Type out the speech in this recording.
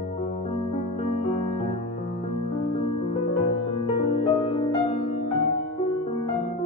(no speech)